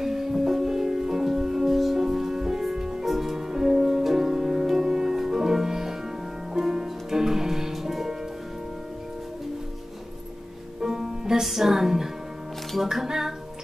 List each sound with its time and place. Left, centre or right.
0.0 s music: centre
3.1 s music: centre
10.8 s music: centre